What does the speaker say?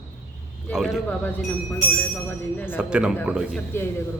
ಅವ್ರಿಗೆ. ಎಲ್ಲರೂ ಬಾಬಾಜಿ ನಂಬ್ಕೊಂಡು ಒಳ್ಳೆ ಬಾಬಾಜಿಯಿಂದ ಎಲ್ಲರಿಗೂ ಸತ್ಯ ನಂಬ್ಕೊಂಡು ಹೋಗಿ. ಸತ್ಯ ಇದೆ ಗುರು.